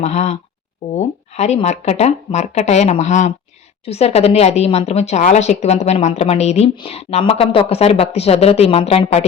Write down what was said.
నమః. ఓం హరి మర్కట మర్కటయ నమః. చూసారు కదండి, అది మంత్రము చాలా శక్తివంతమైన మంత్రం అండి. ఇది నమ్మకంతో ఒక్కసారి భక్తి శ్రద్ధలతో ఈ మంత్రాన్ని.